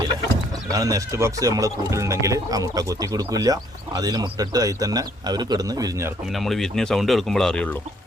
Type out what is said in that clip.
ഇതാണ് nest box. നമ്മൾ കൂട്ടിലുണ്ടെങ്കിൽ ആ മുട്ട കൊത്തി കൊടുക്കില്ല. അതിൽ മുട്ടിട്ട് അതിൽ തന്നെ അവർ കിടന്ന് വിരിഞ്ഞിറക്കും. നമ്മൾ വിരിഞ്ഞ് സൗണ്ട് കേൾക്കുമ്പോൾ അറിയുള്ളൂ.